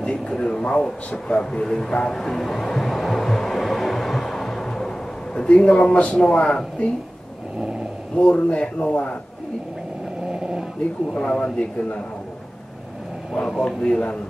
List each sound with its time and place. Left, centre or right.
0.0 s a man's voice: centre
2.1 s music: centre
6.3 s speech: left
8.2 s speech: left
10.2 s a sound: centre
11.1 s speech: left
13.7 s a man's voice: centre